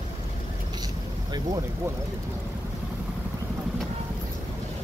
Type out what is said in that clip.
E bună, e bună.